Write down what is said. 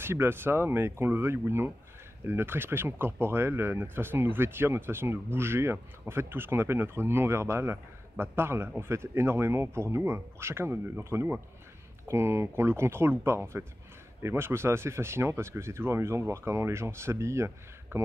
Sensible à ça, mais qu'on le veuille ou non, notre expression corporelle, notre façon de nous vêtir, notre façon de bouger, en fait tout ce qu'on appelle notre non-verbal, bah, parle en fait énormément pour nous, pour chacun d'entre nous, qu'on le contrôle ou pas en fait. Et moi je trouve ça assez fascinant parce que c'est toujours amusant de voir comment les gens s'habillent, comment